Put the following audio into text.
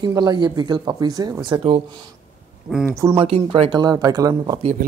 वाला ये beagle puppies है। वैसे तो full marking tri colour bi colour में पपी।